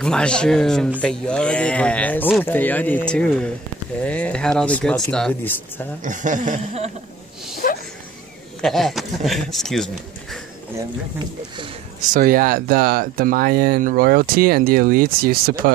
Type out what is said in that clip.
Mushrooms. Peyote, yeah. Oh, peyote too. Yeah. They had all the good stuff. Good stuff. Excuse me. So yeah, the Mayan royalty and the elites used to put